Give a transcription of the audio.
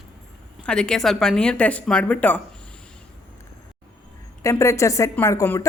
ಅದಕ್ಕೆ ಸ್ವಲ್ಪ ನೀರು ಟೆಸ್ಟ್ ಮಾಡಿಬಿಟ್ಟು ಟೆಂಪ್ರೇಚರ್ ಸೆಟ್ ಮಾಡ್ಕೊಂಬಿಟ್ಟು.